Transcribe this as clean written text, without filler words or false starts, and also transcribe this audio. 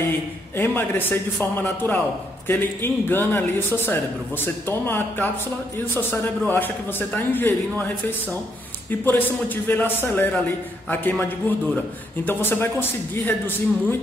Emagrecer de forma natural, porque ele engana ali o seu cérebro. Você toma a cápsula e o seu cérebro acha que você está ingerindo uma refeição e por esse motivo ele acelera ali a queima de gordura. Então você vai conseguir reduzir muito.